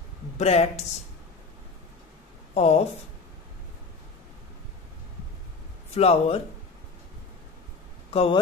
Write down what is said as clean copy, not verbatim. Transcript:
Bracts of flower cover.